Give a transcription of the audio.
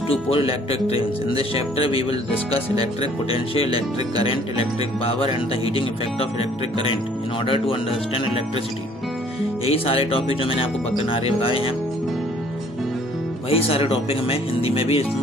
To pull electric trains. In this chapter we will discuss electric potential, electric current, electric power and the heating effect of electric current in order to understand electricity. यही सारे topic जो मैंने आपको बकनारे बताए हैं, वही सारे topic हमें हिंदी में भी इसमें।